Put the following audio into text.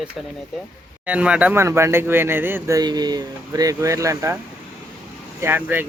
చేస్తాను నేనైతే అనమాట. మన బండికి పోయినది ఇవి బ్రేక్ వైర్లు అంట, హ్యాండ్ బ్రేక్.